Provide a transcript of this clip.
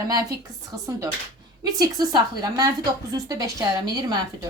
Mənfi x çıxılsın 4. 3x-i saxlayıram. Mənfi 9-un üstə 5 gəlirəm. Eləyir mənfi 4.